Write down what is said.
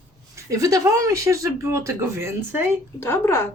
I wydawało mi się, że było tego więcej. Dobra.